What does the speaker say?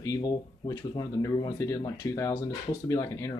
Evil, which was one of the newer ones they did in like 2000. It's supposed to be like an